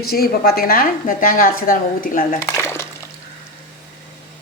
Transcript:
இப்போ பார்த்தீங்கன்னா இந்த தேங்காய் அரைச்சி தான் நம்ம ஊற்றிக்கலாம்ல.